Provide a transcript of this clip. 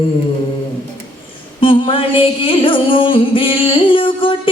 മണികിലുങ്ങും വില്ലുകൊട്ടി.